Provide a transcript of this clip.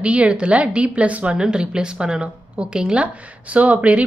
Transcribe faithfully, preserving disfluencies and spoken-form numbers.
D இடத்துல D plus ஒன்னு replace பண்ணணும். ஓகேங்களா? ஸோ அப்படி.